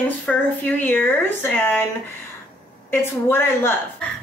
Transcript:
For a few years, and it's what I love.